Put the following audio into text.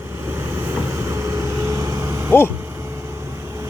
โอ้